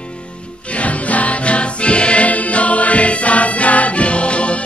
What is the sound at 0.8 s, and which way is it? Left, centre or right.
Music, left.